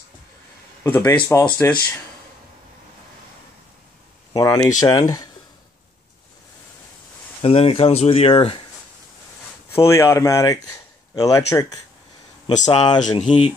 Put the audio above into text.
With a baseball stitch, one on each end. And then it comes with your fully automatic electric massage and heat.